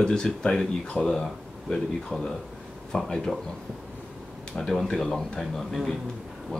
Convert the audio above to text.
就是戴个 e collar 啊，wear the e collar，放 eye drop 咯。啊，that one take a long time 啦，maybe one.